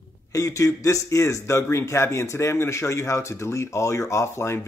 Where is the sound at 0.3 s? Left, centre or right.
Left.